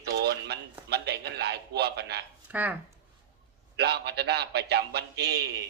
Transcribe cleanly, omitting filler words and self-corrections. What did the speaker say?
โตนมันได้เงินหลายกว่าพะนะ ค่ะ ลาวพัฒนาประจำวันที่